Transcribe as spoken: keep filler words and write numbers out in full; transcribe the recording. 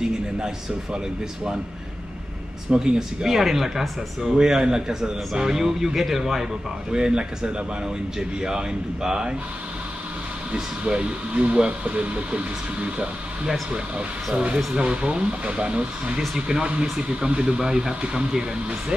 In a nice sofa like this one, smoking a cigar. We are in La Casa, so we are in La Casa del Habano. So you, you get a vibe about it. We're in La Casa del Habano in J B R in Dubai. This is where you, you work for the local distributor. That's correct. so Of, uh, this is our home. Of Habanos. And this you cannot miss if you come to Dubai. You have to come here and visit.